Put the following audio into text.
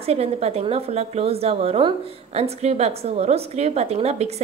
Side வந்து பார்த்தீங்கன்னா ஃபுல்லாக க்ளோஸ்டாக வரும். அண்ட் ஸ்க்ரூ பேக்ஸும் வரும். ஸ்க்ரூ பார்த்தீங்கன்னா பிக்.